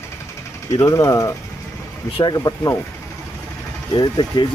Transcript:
ఈ రోజున విశాఖపట్నం ఏదైతే కేజీ.